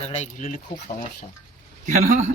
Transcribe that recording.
কাঁকড়ায় ঘিলুলি খুব সমস্যা। কেন?